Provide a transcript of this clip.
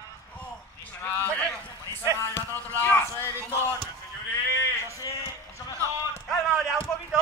Buenísima. Buenísima, levanta al otro lado, eso es, Víctor. Eso sí, mucho mejor. Calma ahora, un poquito.